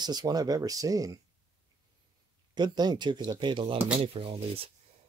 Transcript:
Nicest one I've ever seen. Good thing, too, because I paid a lot of money for all these.